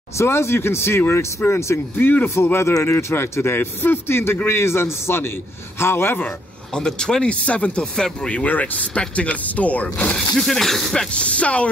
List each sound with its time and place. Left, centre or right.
0.3 s speech: left
2.0 s speech: left
4.5 s a man's voice: left
6.7 s speech: centre
7.4 s speech: left
7.8 s speech: centre
8.3 s speech: left
10.1 s speech: centre
11.1 s speech: left